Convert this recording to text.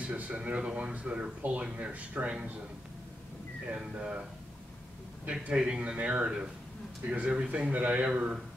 And they're the ones that are pulling their strings and dictating the narrative, because everything that I ever